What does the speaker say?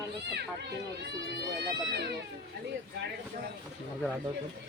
ಒಂದು ಸ್ವಲ್ಪ ಹಾಕ್ತೀವಿ ನೋಡ್ರಿ ಸೀರೆಗಳು ಎಲ್ಲ ಬಟ್ಟೆಗಳು.